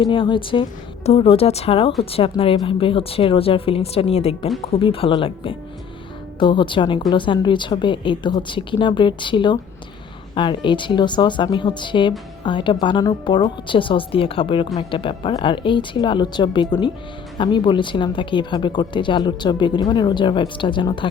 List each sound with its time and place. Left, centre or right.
0.0 s speech: left